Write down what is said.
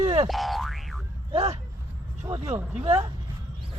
હે, શું થયું? જીવે?